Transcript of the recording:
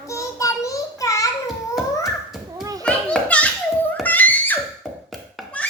จีตอนนี้จ๋าหนู ไม่ให้ จ๋าหนูมา